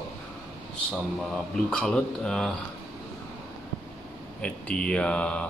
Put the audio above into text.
Some blue colored at the